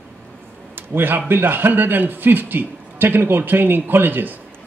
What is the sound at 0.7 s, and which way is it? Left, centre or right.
A man's voice, right.